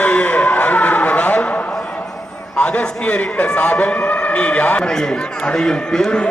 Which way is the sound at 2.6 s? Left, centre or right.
Left.